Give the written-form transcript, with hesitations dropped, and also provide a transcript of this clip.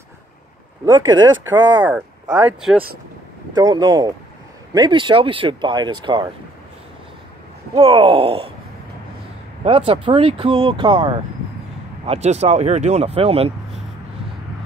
Look at this car. I just don't know. Maybe Shelby should buy this car. Whoa. That's a pretty cool car. I just out here doing the filming.